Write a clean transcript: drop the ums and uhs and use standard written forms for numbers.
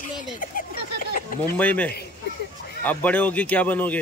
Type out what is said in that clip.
मुंबई में। अब बड़े होके क्या बनोगे?